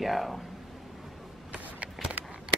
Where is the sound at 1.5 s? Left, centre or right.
Right.